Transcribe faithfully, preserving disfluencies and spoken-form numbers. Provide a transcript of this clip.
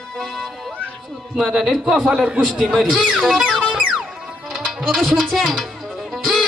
মাদানের কপালের গুষ্টি মারি। ওকে শুনছেন?